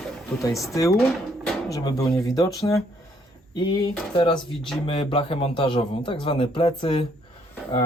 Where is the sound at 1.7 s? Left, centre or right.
Centre.